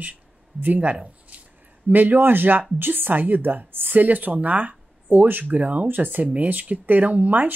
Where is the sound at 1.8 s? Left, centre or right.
Right.